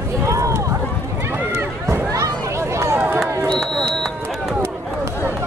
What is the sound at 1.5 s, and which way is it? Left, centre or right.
Run, right.